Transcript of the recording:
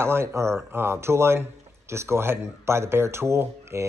Line or tool line, just go ahead and buy the bare tool.